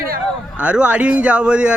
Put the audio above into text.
அருவா அடி வாங்கி சாவது.